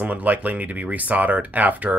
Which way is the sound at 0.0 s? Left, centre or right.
Right.